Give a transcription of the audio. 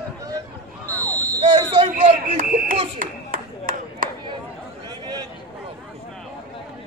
Hey, this ain't rugby. Quit pushing.